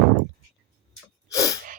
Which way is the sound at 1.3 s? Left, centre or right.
Centre.